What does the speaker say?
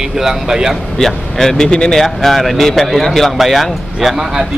Hilang Bayang. Ya, di sini nih ya, di Facebook Hilang Bayang. Ya. Sama Adi.